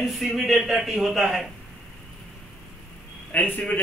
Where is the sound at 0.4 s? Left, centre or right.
Centre.